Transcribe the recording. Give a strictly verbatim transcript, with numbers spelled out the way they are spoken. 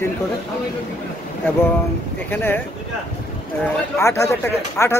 করে এবং এখানে আট হাজার টাকা আট।